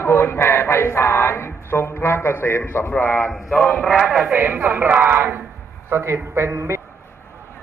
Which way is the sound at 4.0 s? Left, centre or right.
Centre.